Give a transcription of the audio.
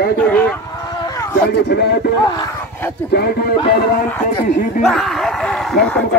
چانڊيو کي چانڊيو ڇڏائي پيو. چانڊيو پهلوان ڪوٽي شيدي سخت.